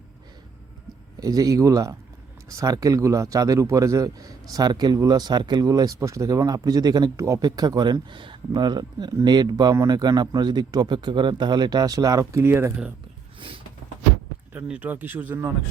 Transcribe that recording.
এই যে ইগুলা সার্কেলগুলা, চাঁদের উপরে যে সার্কেলগুলো স্পষ্ট থাকে। এবং আপনি যদি এখানে একটু অপেক্ষা করেন, আপনার নেট বা মনে করেন আপনার যদি একটু অপেক্ষা করেন, তাহলে এটা আসলে আরও ক্লিয়ার দেখা যাবে। এটা নেটওয়ার্ক ইস্যুর জন্য অনেক।